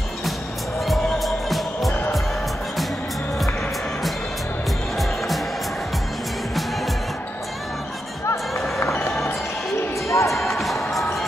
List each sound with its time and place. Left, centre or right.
0.7 s music: centre
10.0 s music: left
10.3 s music: centre